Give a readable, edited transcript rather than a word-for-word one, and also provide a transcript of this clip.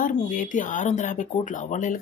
Movie అయితే 650 కోట్లు అవలేలు.